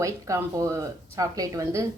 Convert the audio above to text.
White combo chocolate வந்து.